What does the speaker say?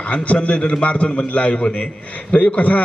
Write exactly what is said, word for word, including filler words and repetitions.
हान्छन् र यिनीहरूले मार्छन् भन्ने लाग्यो भने र यो कथा।